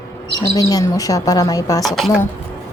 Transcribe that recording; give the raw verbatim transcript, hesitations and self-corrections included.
Gaganyan mo siya para maipasok mo.